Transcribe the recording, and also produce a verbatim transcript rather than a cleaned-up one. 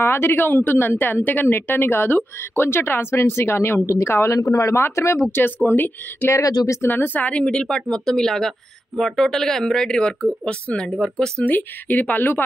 మాదిరిగా ఉంటుంది అంతే, అంతేగాని నెట్ అని కాదు, కొంచెం ట్రాన్స్పరెన్సీగానే ఉంటుంది. కావాలనుకున్న వాళ్ళు మాత్రమే బుక్ చేసుకోండి. క్లియర్గా చూపిస్తున్నాను. శారీ మిడిల్ పార్ట్ మొత్తం ఇలాగా టోటల్గా ఎంబ్రాయిడరీ వర్క్ వస్తుందండి, వర్క్ వస్తుంది. ఇది పళ్ళు.